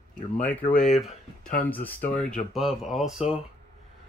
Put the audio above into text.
Your microwave, tons of storage above also.